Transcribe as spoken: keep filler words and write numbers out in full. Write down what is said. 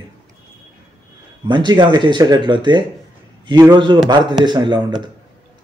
మంచి కనుక చేసేటట్లయితే ఈరోజు భారతదేశం ఇలా ఉండదు.